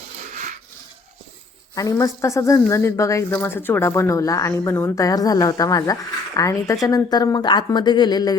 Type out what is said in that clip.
आणि मस्त असा झणझणीत बघा एकदम असा चिवडा बनवला आणि बनवून तयार झाला होता माझा. आणि त्याच्यानंतर मग आतमध्ये गेले. लगेच.